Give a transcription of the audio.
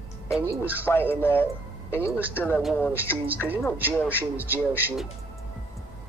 And he was fighting that, and he was still at war on the streets, because you know jail shit is jail shit.